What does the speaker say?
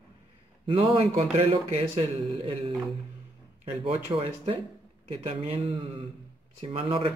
No encontré lo que es el bocho este, que también, si mal no recuerdo,